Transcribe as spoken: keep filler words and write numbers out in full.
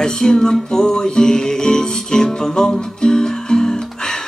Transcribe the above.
Осином озере степном.